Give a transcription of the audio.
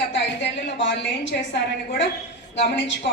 గత 5 ఏళ్లలో వాళ్ళు ఏం చేశారని కూడా గమనించుకోవాలి.